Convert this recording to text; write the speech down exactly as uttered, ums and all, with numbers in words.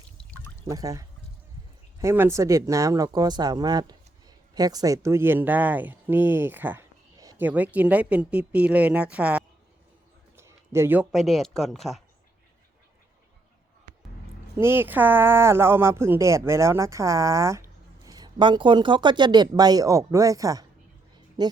นะคะ ให้มันสะเด็ดน้ำเราก็สามารถ แพ็คใส่ตู้เย็นได้นี่ค่ะ เก็บไว้กินได้เป็นปีๆเลยนะคะ เดี๋ยวยกไปแดดก่อนค่ะ นี่ค่ะ เราเอามาผึ่งแดดไว้แล้วนะคะ บางคนเขาก็จะเด็ดใบออกด้วยค่ะ นี่